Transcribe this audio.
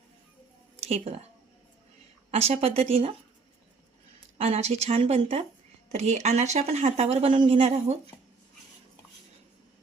हे बघा, अशा पद्धतीनं अनारसे छान बनतात. तर हे अनारसे आपण हातावर बनवून घेणार आहोत.